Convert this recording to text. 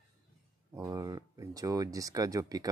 और जो जिसका जो पिकअप।